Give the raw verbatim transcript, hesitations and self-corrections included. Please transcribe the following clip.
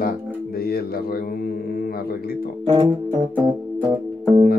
De ahí el arreglo, un arreglito. Una